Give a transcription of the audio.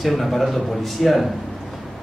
Un aparato policial.